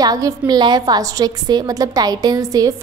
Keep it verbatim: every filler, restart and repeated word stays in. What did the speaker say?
क्या गिफ्ट मिला है फास्ट ट्रैक से, मतलब टाइटन से।